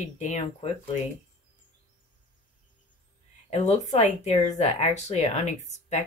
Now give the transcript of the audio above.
Damn quickly. It looks like there's actually an unexpected.